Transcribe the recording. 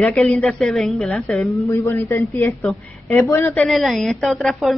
Mira qué lindas se ven, ¿verdad? Se ven muy bonitas en tiesto. Es bueno tenerla en esta otra forma.